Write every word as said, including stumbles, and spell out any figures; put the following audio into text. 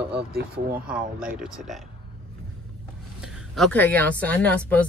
Of the full haul later today. Okay, y'all, so I'm not supposed